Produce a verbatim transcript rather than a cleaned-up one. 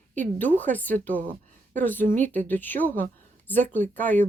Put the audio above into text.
і Духа Святого розуміти, до чого закликає.